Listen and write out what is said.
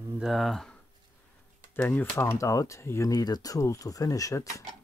And then you found out you need a tool to finish it.